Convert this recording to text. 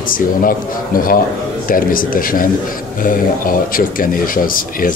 Noha természetesen a csökkenés az.